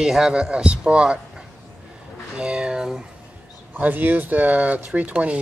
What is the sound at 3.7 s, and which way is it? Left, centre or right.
Speech, right.